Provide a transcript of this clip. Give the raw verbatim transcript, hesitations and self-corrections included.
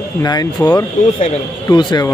Nine four two seven. Two seven.